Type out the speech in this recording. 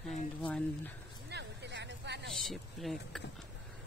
And one shipwreck.